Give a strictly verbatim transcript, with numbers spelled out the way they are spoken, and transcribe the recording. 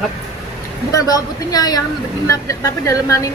Bukan bawang putihnya yang bikin, tapi daleman.